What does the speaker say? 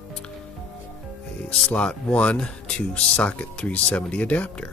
A slot 1 to socket 370 adapter.